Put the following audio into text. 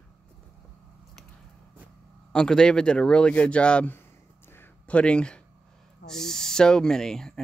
Uncle David did a really good job putting so many.